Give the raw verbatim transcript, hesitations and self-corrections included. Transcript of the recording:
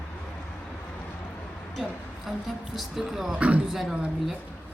Antep fıstıklı o güzel olabilir.